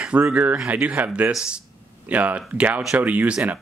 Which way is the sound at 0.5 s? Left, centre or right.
Right.